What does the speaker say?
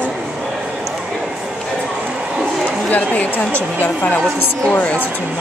You got to pay attention. You got to find out what the score is between.